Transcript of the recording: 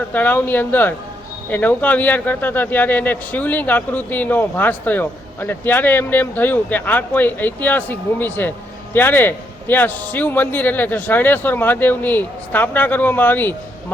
તળાવની અંદર એ નૌકા વિહાર કરતા હતા ત્યારે એને એક શિવલિંગ આકૃતિનો ભાસ થયો અને ત્યારે એમને એમ થયું કે આ કોઈ ઐતિહાસિક ભૂમિ છે. ત્યારે ત્યાં શિવ મંદિર એટલે કે શરણેશ્વર મહાદેવની સ્થાપના કરવામાં આવી.